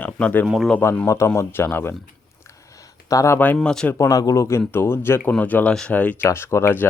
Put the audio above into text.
আপনাদের মূল্যবান মতামত জানাবেন। তারা বাইম মাছের পোনাগুলো কিন্তু যে কোনো জলাশয়ে চাষ করা যায়।